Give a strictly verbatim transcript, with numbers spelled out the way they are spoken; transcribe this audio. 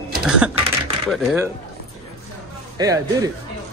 What the hell? Hey, I did it.